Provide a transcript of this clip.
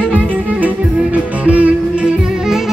(no speech)